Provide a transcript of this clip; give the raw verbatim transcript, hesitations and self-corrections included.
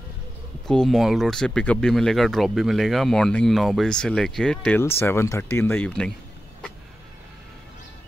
आपको mall road से pickup भी मिलेगा, ड्रॉप भी मिलेगा, मॉर्निंग नौ बजे से लेके till seven thirty in the evening.